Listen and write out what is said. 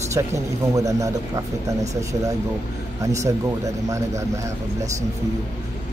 Checking even with another prophet, and I said, should I go? And he said, go, that the man of God may have a blessing for you.